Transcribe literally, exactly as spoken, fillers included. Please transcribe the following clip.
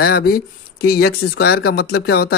अभी कि x square का मतलब क्या होता है।